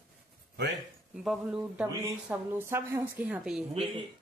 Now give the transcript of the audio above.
बबलू डबलू सबलू सब है उसके यहाँ पे। ये।